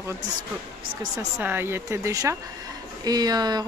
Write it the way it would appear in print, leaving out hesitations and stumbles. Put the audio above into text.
Dispo, parce que ça y était déjà. Et